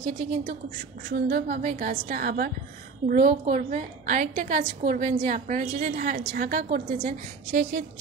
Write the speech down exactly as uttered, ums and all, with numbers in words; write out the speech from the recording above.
সেক্ষেত্রে কিন্তু খুব সুন্দরভাবে গাছটা আবার গ্রো করবে। আরেকটা কাজ করবেন যে আপনারা যদি ঝাঁকা করতে চান সেক্ষেত্রে।